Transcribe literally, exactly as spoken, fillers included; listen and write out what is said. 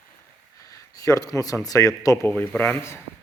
Хьорт Кнутсен — це є топовий бренд.